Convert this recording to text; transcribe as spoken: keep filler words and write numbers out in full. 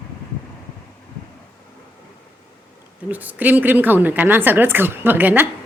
तर नुसतं cream cream खाऊ नका ना, सगळंच खाऊन बघा ना.